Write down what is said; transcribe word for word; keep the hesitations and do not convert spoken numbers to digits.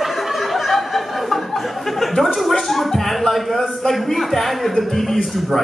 Don't you wish you could tan like us? Like, we tan if the T V is too bright.